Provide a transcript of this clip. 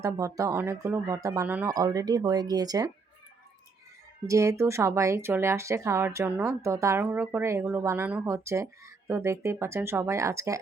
ভর্তা, অনেকগুলো ভর্তা বানানো অলরেডি হয়ে গিয়েছে। যেহেতু সবাই চলে আসছে খাওয়ার জন্য, তো তাড়াহুড়ো করে এগুলো বানানো হচ্ছে। তো দেখতেই পাচ্ছেন সবাই আজকে।